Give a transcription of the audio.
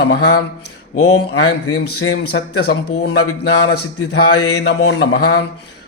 నమః. ఓం ఐం హ్రీం శ్రీం సత్య సంపూర్ణ విజ్ఞాన సిద్ధిదాయై నమో నమః.